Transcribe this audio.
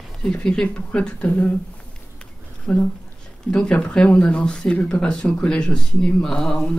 J'expliquerai pourquoi tout à l'heure. Voilà. Donc après, on a lancé l'opération Collège au cinéma, on